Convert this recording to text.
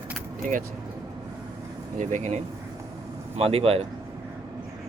ঠিক আছে। এই যে দেখে নিন মাদি পায়রা।